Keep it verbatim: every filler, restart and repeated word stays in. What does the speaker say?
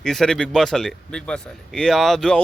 ಈ ಸರಿ big boss ಅಲ್ಲಿ. ಬಿಗ್ ಬಾಸ್ ಅಲ್ಲಿ. ಈ ಅದು.